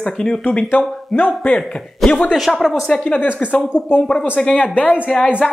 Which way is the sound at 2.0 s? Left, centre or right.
Centre.